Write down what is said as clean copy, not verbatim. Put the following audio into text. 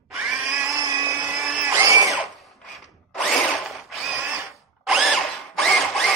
(no speech)